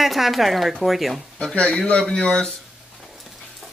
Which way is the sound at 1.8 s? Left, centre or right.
Left.